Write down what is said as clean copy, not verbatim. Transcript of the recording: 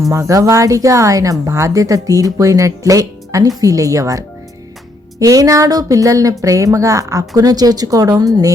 మగవాడిగా ఆయన బాధ్యత తీరిపోయినట్లే అని ఫీల్ అయ్యేవారు. ఏనాడు పిల్లల్ని ప్రేమగా అక్కున చేర్చుకోవడం.